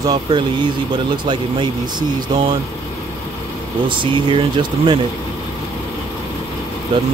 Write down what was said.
Off fairly easy, but it looks like it may be seized on. We'll see here in just a minute. Doesn't